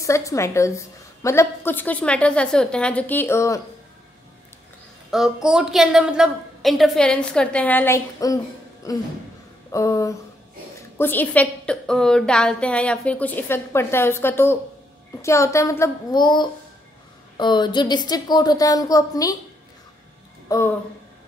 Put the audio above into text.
Such matters. मतलब कुछ कुछ मैटर्स ऐसे होते हैं जो कि कोर्ट के अंदर मतलब इंटरफेरेंस करते हैं, लाइक उन कुछ इफेक्ट डालते हैं या फिर कुछ इफेक्ट पड़ता है उसका। तो क्या होता है, मतलब वो जो डिस्ट्रिक्ट कोर्ट होता है उनको अपनी